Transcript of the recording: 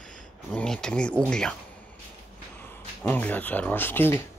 Vidite mi uglja. Uglja za roštilj.